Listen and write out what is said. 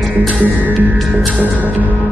(no speech)